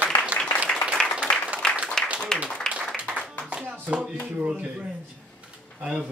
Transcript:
So if you're okay, I have.